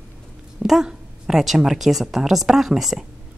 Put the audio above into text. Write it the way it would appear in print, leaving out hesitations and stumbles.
Да, рече маркизата, разбрахме се.